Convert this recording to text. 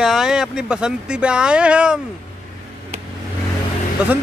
आए अपनी बसंती पे आए हैं हम। बसंती।